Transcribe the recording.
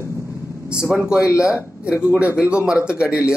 சிவன் கோயிலில் இருக்கக்கூடிய வில்வ மரத்துக்கு அடியிலையோ.